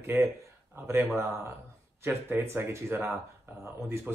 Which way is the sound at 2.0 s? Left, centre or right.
Right.